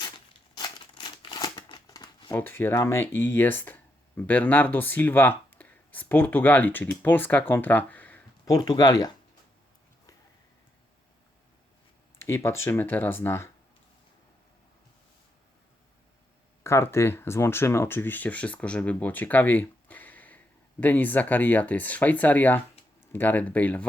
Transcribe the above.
Otwieramy i jest Bernardo Silva z Portugalii, czyli Polska kontra Portugalia. I patrzymy teraz na karty. Złączymy oczywiście wszystko, żeby było ciekawiej. Denis Zakaria to jest Szwajcaria, Gareth Bale.